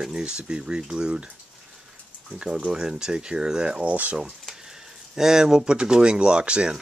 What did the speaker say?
It needs to be reglued. I think I'll go ahead and take care of that also. And we'll put the gluing blocks in.